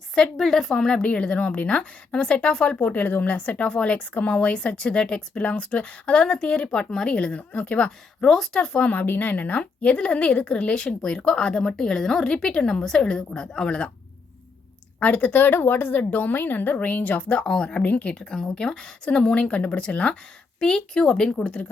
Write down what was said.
Set builder ஃபார்மில் எப்படி எழுதணும் அப்படின்னா, நம்ம set of all போட்டு எழுதுவோம்ல, set of all x comma y such that x belongs to, அதாவது அந்த தியரி பார்ட் மாதிரி எழுதணும், ஓகேவா? ரோஸ்டர் ஃபார்ம் அப்படின்னா என்னென்னா, எதுலேருந்து எதுக்கு ரிலேஷன் போயிருக்கோ அதை மட்டும் எழுதணும், ரிப்பீட்டட் நம்பர்ஸை எழுதக்கூடாது, அவ்வளோதான். அடுத்த third, what is the domain and the range of the R அப்படின்னு கேட்டிருக்காங்க, ஓகேவா? ஸோ இந்த மூணையும் கண்டுபிடிச்சிடலாம். பிக்யூ அப்படின்னு கொடுத்துருக்காங்க.